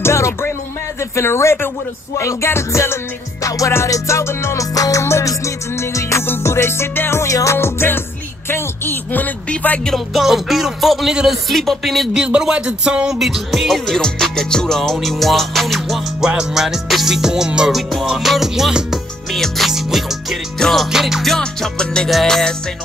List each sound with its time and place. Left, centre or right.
0.0 s music: left
3.4 s music: left
4.7 s music: left
5.0 s music: left
6.2 s music: left
7.5 s speech: left
9.9 s music: centre
12.1 s music: centre
16.2 s music: centre
17.6 s music: centre
19.3 s music: centre
20.5 s music: centre
21.4 s music: centre